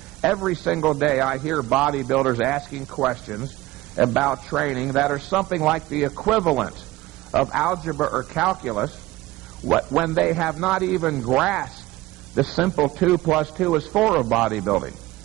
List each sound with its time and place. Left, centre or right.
0.2 s a man's voice: centre